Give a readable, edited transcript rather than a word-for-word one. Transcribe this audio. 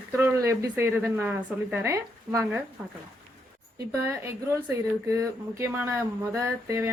Egg role எப்படி செய்கிறதுன்னு நான் சொல்லித்தரேன், வாங்க பார்க்கலாம். இப்போ எக் ரோல் செய்கிறதுக்கு முக்கியமான தேவையான.